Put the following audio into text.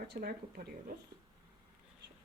Parçalar koparıyoruz. Şöyle.